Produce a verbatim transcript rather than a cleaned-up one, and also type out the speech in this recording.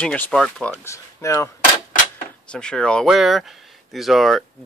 Your spark plugs. Now, as I'm sure you're all aware, these are